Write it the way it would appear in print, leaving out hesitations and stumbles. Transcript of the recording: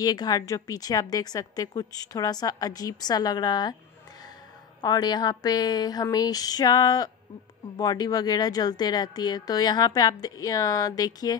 ये घाट जो पीछे आप देख सकते हैं कुछ थोड़ा सा अजीब सा लग रहा है और यहाँ पे हमेशा बॉडी वगैरह जलते रहती है। तो यहाँ पे आप देखिए।